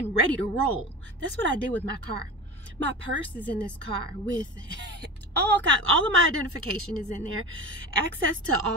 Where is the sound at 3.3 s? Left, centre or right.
Centre.